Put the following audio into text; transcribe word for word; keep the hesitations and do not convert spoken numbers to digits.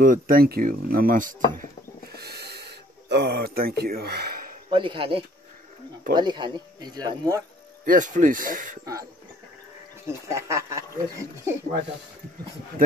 Good, thank you. Namaste. Oh, thank you. अलि खाने अलि खाने Is like more? Yes, please. Water.